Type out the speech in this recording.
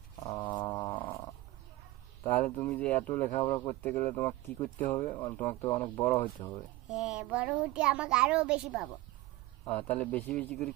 তাহলে তুমি যে এত লেখাপড়া করতে গেলে তোমাকে কি করতে হবে? মানে তোমাকে তো অনেক বড় হতে হবে। হ্যাঁ, বড় হতে আমাকে আরো বেশি পাবো। তাহলে বেশি বেশি করে।